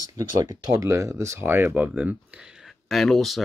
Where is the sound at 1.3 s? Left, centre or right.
Right.